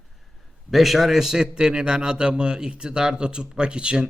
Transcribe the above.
Beşar Esed denilen adamı iktidarda tutmak için.